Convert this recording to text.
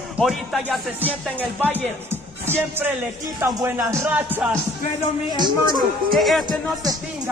Ahorita ya se sienta en el Bayern. Siempre le quitan buenas rachas. Pero mi hermano, que este no se extinga.